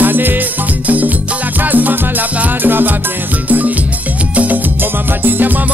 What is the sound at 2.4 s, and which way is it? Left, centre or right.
Music, right.